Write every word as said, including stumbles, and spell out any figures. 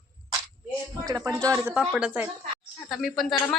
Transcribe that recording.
इकडे पण ज्वारीचं पापडच आहे. आता मी पण जरा.